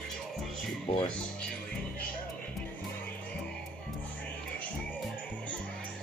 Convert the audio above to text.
Good boy.